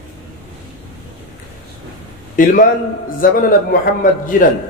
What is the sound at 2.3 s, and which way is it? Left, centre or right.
A man's voice, left.